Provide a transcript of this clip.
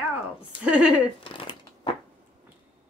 Yes.